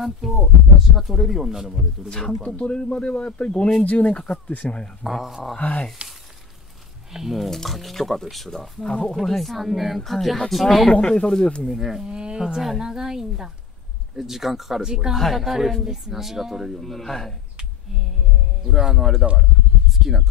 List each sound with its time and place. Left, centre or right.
0.0 s speech: centre
2.0 s speech: centre; by 4.7 s left
5.0 s speech: centre
6.0 s sizzle: right
7.1 s speech: centre
7.3 s speech: centre
8.8 s speech: centre
9.2 s speech: centre
10.9 s speech: left
11.8 s a woman's voice: centre
12.1 s a woman's voice: right
15.1 s a woman's voice: centre
16.8 s speech: centre
18.6 s a woman's voice: centre